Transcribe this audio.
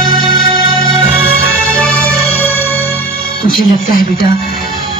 मुझे लगता है बेटा।